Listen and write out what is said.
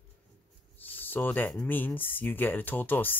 So that means you get a total of